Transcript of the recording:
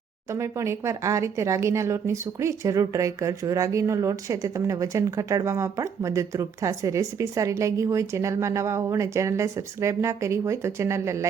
તમે પણ એકવાર આ રીતે રાગીના લોટની સુખડી જરૂર ટ્રાય કરજો. રાગીનો લોટ છે તે તમને વજન ઘટાડવામાં પણ મદદરૂપ થશે. રેસીપી સારી લાગી હોય, ચેનલમાં નવા હો અને ચેનલને સબસ્ક્રાઈબ ના કરી હોય તો ચેનલને લાઈક.